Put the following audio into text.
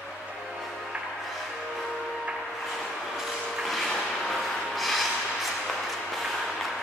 (no speech)